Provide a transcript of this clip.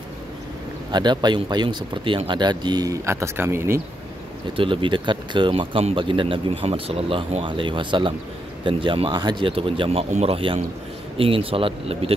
Ada payung-payung seperti yang ada di atas kami ini, itu lebih dekat ke makam baginda Nabi Muhammad SAW. Dan jamaah haji ataupun jamaah umroh yang ingin sholat lebih dekat.